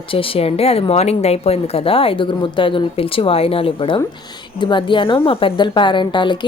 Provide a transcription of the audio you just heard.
వచ్చేసేయండి. అది మార్నింగ్ అయిపోయింది కదా, ఐదుగురు ముత్తైదులను పిలిచి వాయినాలు ఇవ్వడం. ఇది మధ్యాహ్నం మా పెద్దల పేరెంటాలకి.